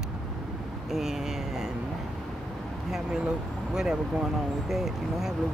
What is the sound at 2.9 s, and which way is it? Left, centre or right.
Speech, centre.